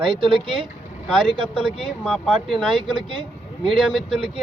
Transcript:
రైతులకి, కార్యకర్తలకి, మా పార్టీ నాయకులకి, మీడియా మిత్రులకి.